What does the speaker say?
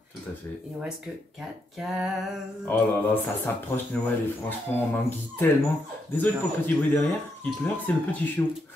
Tout à fait. Il nous reste que 4 cases. Oh là là, ça s'approche Noël et franchement, on en guille tellement. Désolé pour le petit bruit derrière qui pleure, c'est le petit chiot.